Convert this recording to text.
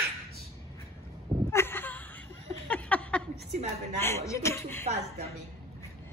We still have an hour. You go too fast, dummy.